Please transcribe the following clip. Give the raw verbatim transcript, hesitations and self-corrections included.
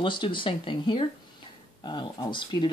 Let's do the same thing here. Uh, I'll speed it